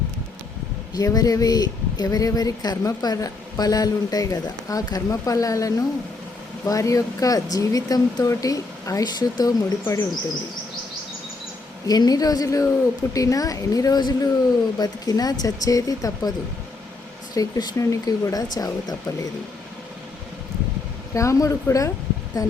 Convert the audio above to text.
ఎవరెవరి కర్మ ఫలాలు ఉంటాయి కదా, ఆ కర్మ ఫలాలను వారి యొక్క జీవితంతో ఆయుష్తో ముడిపడి ఉంటుంది. ఎన్ని రోజులు పుట్టినా ఎన్ని రోజులు బతికినా చచ్చేది తప్పదు. శ్రీకృష్ణునికి కూడా చావు తప్పలేదు. రాముడు కూడా తన